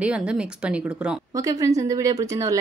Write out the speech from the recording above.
வந்து மிக்ஸ் பண்ணி கொடுக்குறோம். ஓகே ஃப்ரெண்ட்ஸ், இந்த வீடியோ பிடிச்சிருந்தா ஒரு